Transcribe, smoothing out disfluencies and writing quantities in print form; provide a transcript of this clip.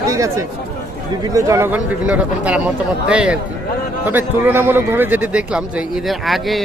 ঠিক আছে, বিভিন্ন জনগণ বিভিন্ন রকম তারা মতামত দেয় আর কি। তবে তুলনামূলকভাবে যেটি দেখলাম যে ঈদের আগে।